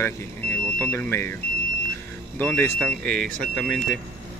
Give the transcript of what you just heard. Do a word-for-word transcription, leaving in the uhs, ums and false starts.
Aquí, en el botón del medio, donde están eh, exactamente.